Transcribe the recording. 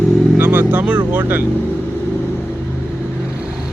நம்ம தமிழ் ஹோட்டல்.